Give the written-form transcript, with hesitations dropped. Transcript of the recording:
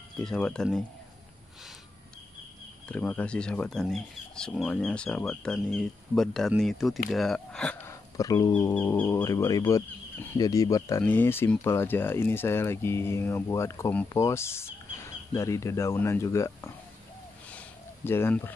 Oke sahabat tani, terima kasih sahabat tani semuanya. Sahabat tani, bertani itu tidak perlu ribet-ribet. Jadi bertani simple aja. Ini saya lagi ngebuat kompos dari dedaunan juga. Jangan.